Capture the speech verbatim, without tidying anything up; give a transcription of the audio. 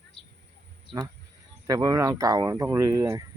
นะ แต่ว่ามันเก่ามันต้องรื้อไง